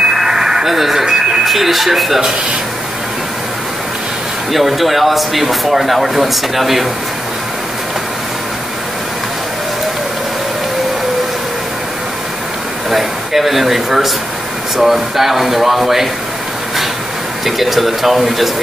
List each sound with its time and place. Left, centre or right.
0.0 s radio: centre
1.0 s a sound: centre
1.4 s speech: centre
4.5 s speech: centre
12.9 s speech: centre
17.5 s speech: centre